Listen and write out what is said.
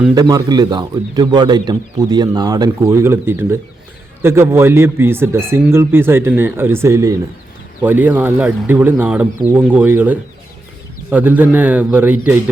Sunday മാർക്കറ്റിൽ ഇതാ ഒരുപാട് ഐറ്റം പുതിയ നാടൻ കോഴികൾ എത്തിയിട്ടുണ്ട്. ഇതൊക്കെ വലിയ പീസ് ഇട്ട സിംഗിൾ പീസായിട്ട് തന്നെ അവർ സെയിൽ ചെയ്യുന്നത്. വലിയ നല്ല അടിപൊളി നാടൻ പൂവൻ കോഴികൾ, അതിൽ തന്നെ വെറൈറ്റി.